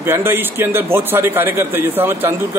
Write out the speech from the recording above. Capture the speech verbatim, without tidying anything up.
Bandra east के अंदर बहुत सारे कार्यकर्ता हैं, जैसे हमारे चांदूरकर।